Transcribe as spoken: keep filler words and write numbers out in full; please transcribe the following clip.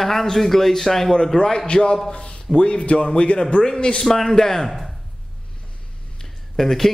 Hands with glee, saying, "What a great job we've done. We're going to bring this man down." Then the king